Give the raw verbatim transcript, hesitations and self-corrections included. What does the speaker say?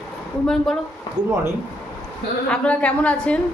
Good morning বলো। Good morning. আপনারা কেমন আছেন?